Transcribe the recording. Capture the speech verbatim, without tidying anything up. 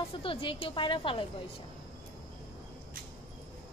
আছে তো, যে কেউ পায়রা ফালাই পয়সা।